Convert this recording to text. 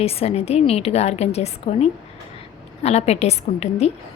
అనేది నీట్గా ఆర్గనైజ్ చేసుకొని అలా పెట్టేసుకుంటుంది.